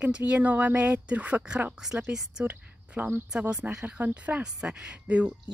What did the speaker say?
Irgendwie noch einen Meter raufkraxeln bis zur Pflanze, die es nachher fressen könnte. Weil